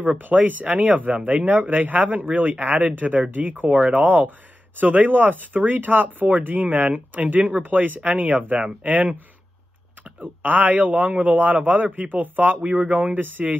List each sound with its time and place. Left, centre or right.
0.2 s speech: right
10.2 s speech: right